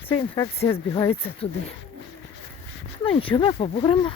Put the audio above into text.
Ця інфекція збігається туди. Ну нічого, ми поборемо.